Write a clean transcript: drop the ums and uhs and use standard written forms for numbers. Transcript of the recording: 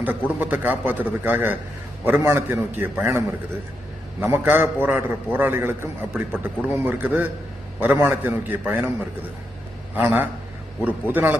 அந்த குடும்பத்தை காப்பாத்துறதுக்காக வருமானத்தை நோக்கிய பயணம் இருக்குது. நமக்காக போராடுற போராளிகளுக்கும் அப்படிப்பட்ட குடும்பம் இருக்குது, வருமானத்தை நோக்கிய பயணம் இருக்குது. ஆனா ஒரு பொதுநல